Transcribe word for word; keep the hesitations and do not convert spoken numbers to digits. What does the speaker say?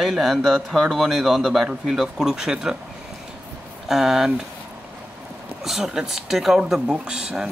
And the third one is on the battlefield of Kurukshetra. And so let's take out the books and